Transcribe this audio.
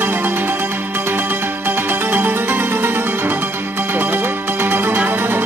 (no speech)